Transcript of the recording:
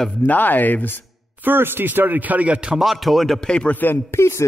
Of knives. First, he started cutting a tomato into paper-thin pieces.